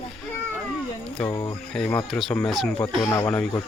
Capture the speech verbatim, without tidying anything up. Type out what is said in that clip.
তো এইমাত্র সব মেশিনপত্র নামানামি করছে।